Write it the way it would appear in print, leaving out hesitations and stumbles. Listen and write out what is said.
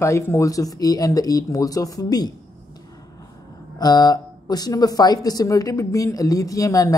5 moles of A and the 8 moles of B. Question number 5, the similarity between lithium and